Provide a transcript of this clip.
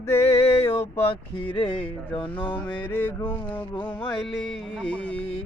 দে ও পাখি রে, জনমের ঘুম ঘুমাইলি।